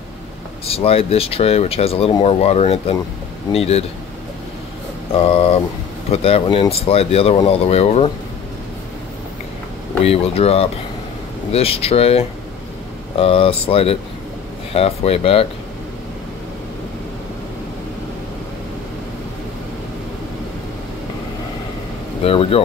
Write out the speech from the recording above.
Slide this tray, which has a little more water in it than needed. Put that one in, slide the other one all the way over. We will drop this tray, slide it halfway back. There we go.